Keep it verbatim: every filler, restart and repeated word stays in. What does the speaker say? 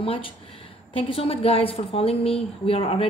Much. Thank you so much guys for following me. We are already